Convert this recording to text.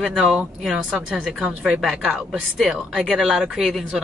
Even though, you know, sometimes it comes right back out. But still, I get a lot of cravings when